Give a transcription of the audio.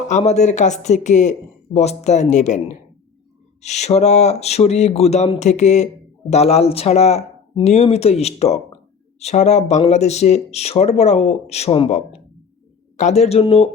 আমাদের কাছ থেকে বস্তা নেবেন? সরাসরি গুদাম থেকে, দালাল ছাড়া, নিয়মিত স্টক, সারা বাংলাদেশে সরবরাহ সম্ভব। কাদের জন্য?